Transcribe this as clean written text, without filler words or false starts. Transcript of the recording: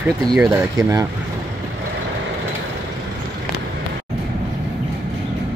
Forget the year that it came out.